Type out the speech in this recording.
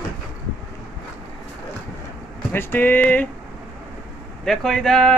मिष्टी देखो इधर।